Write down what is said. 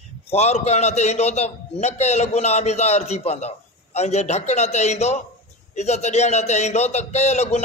خوار ڪرڻ تي ايندو ته نه ڪيل گناهه به ظاهر ٿي پوندا ۽ جي ڍڪڻ تي ايندو، عزت ڏيڻ تي ايندو ته ڪيل گناهه.